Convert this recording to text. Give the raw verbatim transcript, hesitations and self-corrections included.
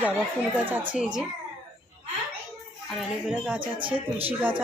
জবা ফুল গাছ আছে এই যে, আর অ্যালোভেরা গাছ আছে, তুলসী গাছ।